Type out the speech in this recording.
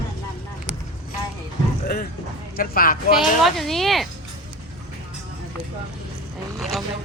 เออฉันฝากก่อน เพลงรถอยู่นี่ เอาไหม